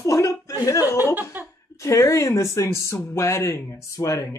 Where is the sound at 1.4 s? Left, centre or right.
Right.